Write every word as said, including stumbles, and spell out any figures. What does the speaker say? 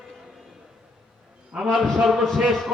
আমার সর্বশেষ।